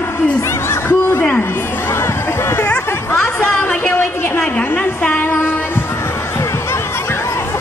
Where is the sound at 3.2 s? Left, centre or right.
Centre.